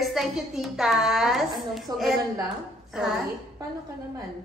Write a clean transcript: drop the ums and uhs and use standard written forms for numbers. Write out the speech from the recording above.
Thank you, titas. Ano, so ganun lang? Sorry. Paano ka naman?